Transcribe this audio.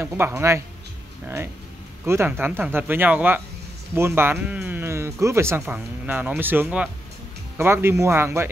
Em cũng bảo ngay. Đấy, cứ thẳng thắn thẳng thật với nhau các bạn. Buôn bán cứ phải sòng phẳng là nó mới sướng các bạn. Các bác đi mua hàng vậy.